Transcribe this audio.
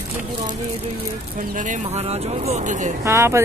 पुराने जो ये खंडरे महाराजाओं के होते थे। हाँ।